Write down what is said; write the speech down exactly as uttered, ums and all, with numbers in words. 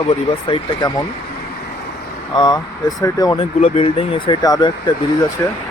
River সাইডটা কেমন। এ সাইডে অনেকগুলো বিল্ডিং, এ সাইডে আরও একটা ব্রিজ আছে।